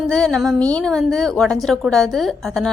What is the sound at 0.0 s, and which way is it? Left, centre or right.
A woman's voice, centre.